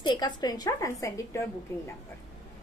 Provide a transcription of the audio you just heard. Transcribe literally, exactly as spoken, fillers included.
Take a screenshot and send it to our booking number.